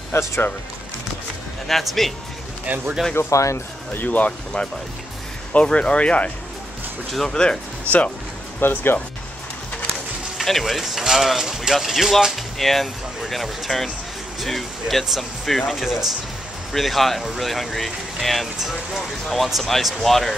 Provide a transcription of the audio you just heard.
That's Trevor. And that's me. And we're gonna go find a ULock for my bike over at REI, which is over there. So, let us go. Anyways, we got the ULock and we're gonna return to get some food because it's really hot and we're really hungry, and I want some iced water.